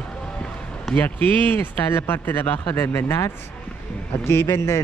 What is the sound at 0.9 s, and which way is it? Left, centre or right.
Speech, left.